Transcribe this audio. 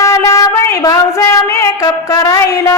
आला बाई भाऊजया मेकअप करायला.